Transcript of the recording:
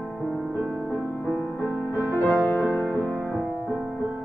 (no speech)